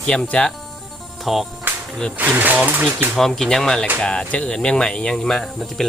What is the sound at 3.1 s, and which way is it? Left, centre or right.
Speech, centre.